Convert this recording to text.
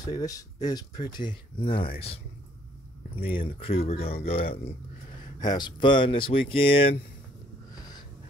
See, this is pretty nice. Me and the crew, we're gonna go out and have some fun this weekend.